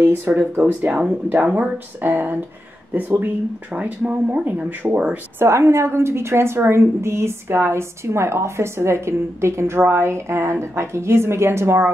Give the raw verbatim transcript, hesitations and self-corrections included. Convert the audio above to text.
Sort of goes down downwards, and this will be dry tomorrow morning, I'm sure. So I'm now going to be transferring these guys to my office so they can they can dry and I can use them again tomorrow.